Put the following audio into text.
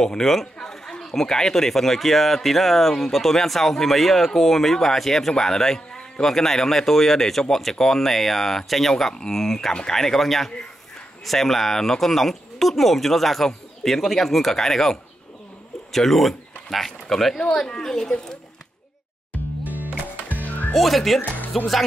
Nướng. Có một cái tôi để phần ngoài kia tí nữa bọn tôi mới ăn sau với mấy cô mấy bà chị em trong bản ở đây. Thế còn cái này hôm nay tôi để cho bọn trẻ con này tranh nhau gặm cả một cái này các bác nha. Xem là nó có nóng tút mồm cho nó ra không. Tiến có thích ăn luôn cả cái này không? Chơi luôn. Này, cầm đấy. Luôn. Ôi thằng Tiến, rụng răng.